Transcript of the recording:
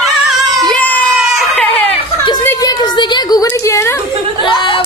किसने किया, किसने किया? गूगल ने किया है ना।